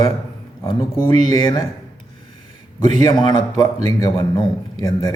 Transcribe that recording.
ಅನುಕೂಲ್ಯೇನ ಗೃಹ್ಯಮಾಣತ್ವ ಲಿಂಗವನ್ನು ಎಂದರೆ.